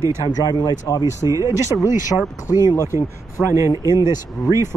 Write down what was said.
Daytime driving lights, obviously, and just a really sharp, clean looking front end in this refresh.